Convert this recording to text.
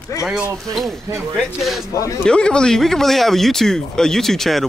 Bring your own plate. Yeah, we can really have a YouTube channel.